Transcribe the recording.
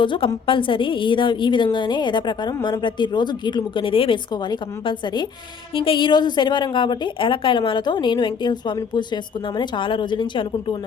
రోజు కంపల్సరీ ఈ విధంగానే యథాప్రకారం మనం ప్రతిరోజు గీట్లు ముగ్గు అనేది వేసుకోవాలి కంపల్సరీ. ఇంకా ఈ రోజు శనివారం కాబట్టి ఏలక్కాయల మాలతో నేను వెంకటేశ్వర స్వామిని పూజ చేసుకుందామని చాలా రోజుల నుంచి అనుకుంటూ ఉన్నాను.